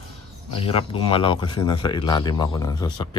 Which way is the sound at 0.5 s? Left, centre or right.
Centre.